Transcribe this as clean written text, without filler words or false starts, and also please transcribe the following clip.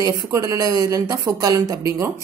எஃப்க்கு இடையில லென்த் தான் focal length அப்படிங்கிறோம்.